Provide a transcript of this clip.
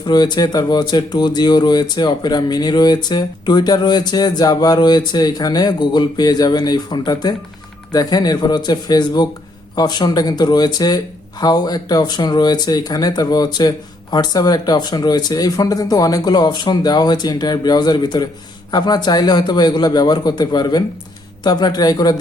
রয়েছে, তারপর হচ্ছে 2Geo রয়েছে, অপেরা মিনি রয়েছে, টুইটার রয়েছে, জাভা রয়েছে, এখানে গুগল পেয়ে যাবেন এই ফোনটাতে। দেখেন, এরপর হচ্ছে ফেসবুক অপশনটা কিন্তু রয়েছে, হাউ একটা অপশন রয়েছে এখানে, তারপর হচ্ছে হোয়াটসঅ্যাপের একটা অপশন রয়েছে। এই ফোনটাতে কিন্তু অনেকগুলো অপশন দেওয়া হয়েছে ইন্টারনেট ব্রাউজার ভিতরে, আপনারা চাইলে হয়তো বা এগুলো ব্যবহার করতে পারবেন। তো আপনারা ট্রাই করে।